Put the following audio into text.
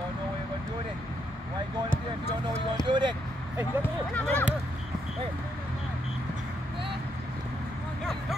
Don't know what you're gonna do with it. Why you going in there if you don't know what you're gonna do with it? Hey, hey.